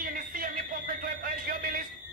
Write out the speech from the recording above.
The same hypocrite weh help yuh build